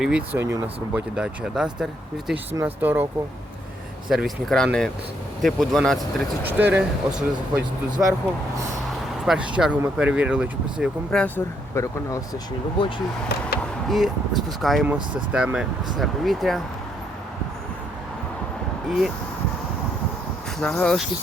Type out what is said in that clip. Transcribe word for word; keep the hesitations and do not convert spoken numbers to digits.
Привіт! Сьогодні у нас в роботі Dacia Duster дві тисячі сімнадцятого року. Сервісні крани типу дванадцять тридцять чотири, ось вони знаходяться тут зверху. В першу чергу ми перевірили, чи працює компресор, переконалися, що він робочий. І спускаємо з системи все повітря. І залишки.